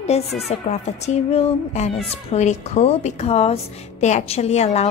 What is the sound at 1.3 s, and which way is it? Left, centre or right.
Speech, left.